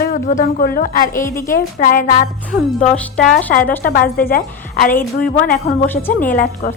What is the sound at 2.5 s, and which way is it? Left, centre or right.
Speech, centre.